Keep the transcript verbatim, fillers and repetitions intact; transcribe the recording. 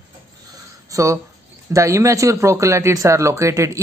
So the immature proglottids are located.